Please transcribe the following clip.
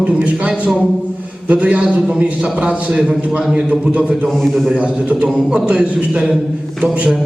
Mieszkańcom do dojazdu do miejsca pracy, ewentualnie do budowy domu i do dojazdu do domu. O, to jest już teren dobrze.